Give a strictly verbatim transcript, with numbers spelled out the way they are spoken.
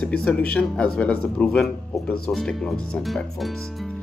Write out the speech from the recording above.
A P solution as well as the proven open source technologies and platforms.